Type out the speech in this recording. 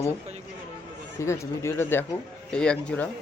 ঠিক আছে, ভিডিওটা দেখো। এই এক জোড়া।